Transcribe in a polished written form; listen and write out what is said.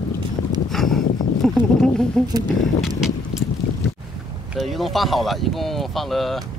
这鱼笼放好了，一共放了。